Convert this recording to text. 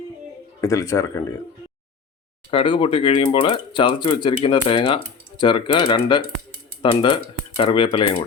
ഇതിൽ ചേർക്കേണ്ടത്. കടുക് പൊട്ടി കഴിയുമ്പോൾ ചതച്ച് വെച്ചിരിക്കുന്ന തേങ്ങ ചേർക്കുക. 2 തണ്ട് കറിവേപ്പിലയും കൂടെ.